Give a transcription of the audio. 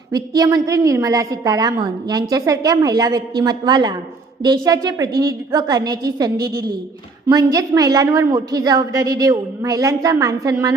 वित्तीय मंत्री निर्मला सीतारामन यांच्यासारख्या महिला व्यक्तिमत्वाला देशाचे प्रतिनिधित्व करण्याची संधी दिली, म्हणजेच महिलांवर मोठी जबाबदारी देऊन महिलांचा मानसन्मान.